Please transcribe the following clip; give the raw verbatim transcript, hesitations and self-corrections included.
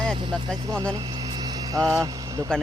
છે, બાકી કશું વાંધો નહીં. દુકાને.